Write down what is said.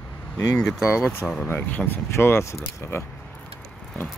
5 տարվա ծառը, նայեք, խնդրեմ, չորացել է սա, հա։